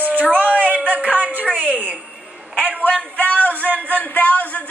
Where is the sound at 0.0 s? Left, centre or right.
Right.